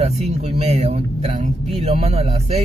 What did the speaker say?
Las 5:30, tranquilo, mano, a las 6.